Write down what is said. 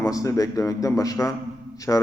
Beklemekten başka çare.